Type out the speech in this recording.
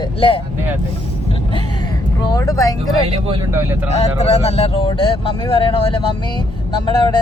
അല്ലേ? അതെ. റോഡ് ഭയങ്കര ദുബായില് പോലും ഉണ്ടാവില്ല അത്ര നല്ല അത്ര നല്ല റോഡ്. മമ്മി പറയണ പോലെ മമ്മി നമ്മുടെ അവിടെ.